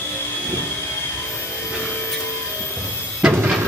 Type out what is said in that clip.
(no speech)